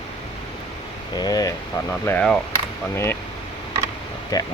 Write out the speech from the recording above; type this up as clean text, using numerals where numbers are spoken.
โอเคถอดน็อตแล้ว ตอนนี้ แกะ